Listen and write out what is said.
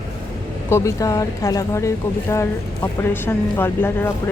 কবিতার খেলাঘরের কবিতার operation, gallbladder operation.